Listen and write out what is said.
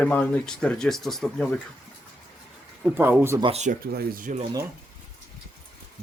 Ekstremalnych 40-stopniowych upałów. Zobaczcie, jak tutaj jest zielono.